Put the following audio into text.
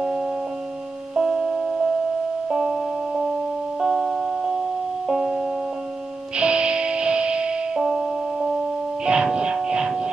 (no speech)